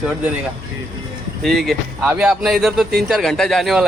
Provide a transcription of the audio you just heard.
छोड़ देने का. ठीक है, अभी अपना इधर तो 3-4 घंटा जाने वाला.